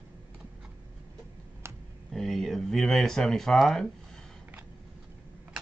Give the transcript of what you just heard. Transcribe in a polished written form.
A Vita Vea to 75.